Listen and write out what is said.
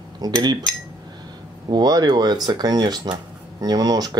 Гриб уваривается, конечно, немножко.